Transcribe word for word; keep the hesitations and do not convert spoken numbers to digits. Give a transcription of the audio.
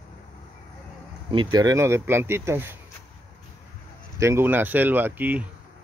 Mi terreno de plantitas. Tengo una selva aquí.